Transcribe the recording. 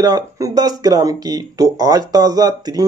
10 ग्राम की। तो आज ताज़ा तरीन।